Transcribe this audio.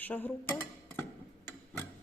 Група.